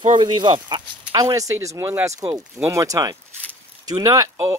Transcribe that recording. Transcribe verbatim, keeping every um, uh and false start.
Before we leave off, I, I want to say this one last quote one more time. Do not